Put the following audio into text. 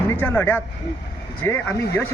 जमिनीच्या लढ्यात जे आम्ही यश.